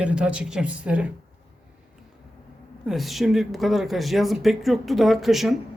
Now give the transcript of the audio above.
Daha çekeceğim sizlere. Evet, şimdilik bu kadar arkadaşlar. Yazın pek yoktu, daha kışın.